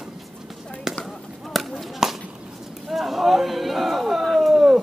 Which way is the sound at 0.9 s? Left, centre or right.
Centre.